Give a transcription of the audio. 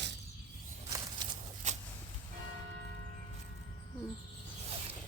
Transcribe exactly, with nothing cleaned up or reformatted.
อืม